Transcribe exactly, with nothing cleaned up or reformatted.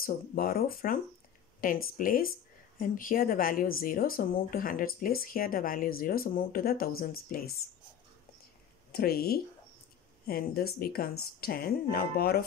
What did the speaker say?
So borrow from tens place, and here the value is zero, so move to hundreds place. Here the value is zero, so move to the thousands place. three, and this becomes ten. Now borrow